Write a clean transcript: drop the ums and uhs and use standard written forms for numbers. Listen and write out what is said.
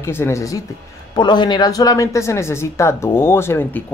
Que se necesite. Por lo general solamente se necesita 12, 24.